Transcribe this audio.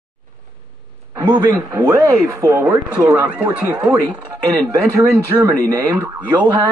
Moving way forward to around 1440, an inventor in Germany named Johann